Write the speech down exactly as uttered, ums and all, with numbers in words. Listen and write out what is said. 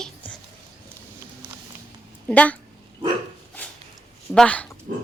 దా బా.